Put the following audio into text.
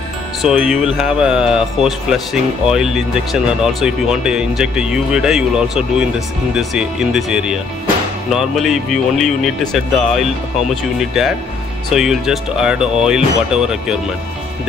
So you will have a hose flushing, oil injection, and also if you want to inject a UV dye, you will also do in this area. Normally, if you only you need to set the oil, how much you need to add, so you will just add oil whatever requirement.